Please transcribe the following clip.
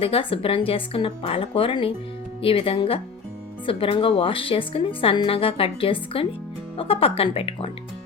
ముందుగా శుభ్రం చేసుకున్న పాలకూరని ఈ విధంగా శుభ్రంగా వాష్ చేసుకుని సన్నగా కట్ చేసుకొని ఒక పక్కన పెట్టుకోండి.